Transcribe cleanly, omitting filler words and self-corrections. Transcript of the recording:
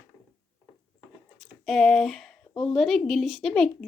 Onların gelişini bekliyorum.